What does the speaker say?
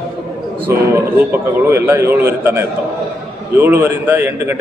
So ರೂಪಕಗಳು ಎಲ್ಲ 7:30 ತನಕ ಇರ್ತಾವೆ. 7:30ರಿಂದ 8 ಗಂಟೆ.